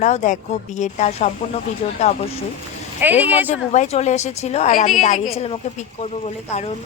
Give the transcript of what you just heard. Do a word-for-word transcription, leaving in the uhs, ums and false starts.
দেখো বিয়েটা, সম্পূর্ণ ভিডিওটা অবশ্যই। এর মধ্যে বুবাই চলে এসেছিল আর আমি দাঁড়িয়েছিলাম ওকে পিক করবো বলে, কারণ।